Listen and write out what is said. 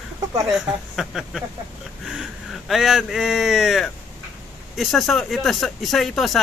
Parehas. Ayan, eh, isa ito sa